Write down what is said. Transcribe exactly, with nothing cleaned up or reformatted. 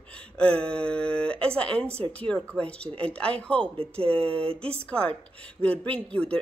Uh, as I answer to your question, and I hope that uh, this card will bring you the